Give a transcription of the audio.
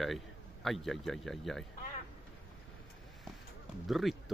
Ai ai ai ai ai. Dritto.